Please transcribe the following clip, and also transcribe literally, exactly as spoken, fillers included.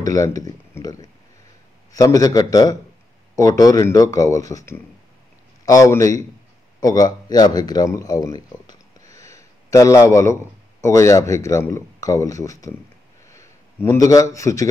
లాంటిది ఉండాలి. సమిధ కట్ట ఒకటో రెండో కావాల్సి వస్తుంది. ఆవు నెయ్యి ఒక యాభై గ్రాములు ఆవు నెయ్యి కావాలి. తెల్ల ఆవాలు ఒక యాభై గ్రాములు కావాల్సి వస్తుంది. ముందుగా శుచిగా.